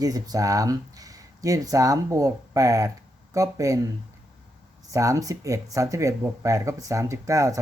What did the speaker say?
23 23 บวก 8 ก็เป็น 31 31 บวก 8 ก็เป็น 39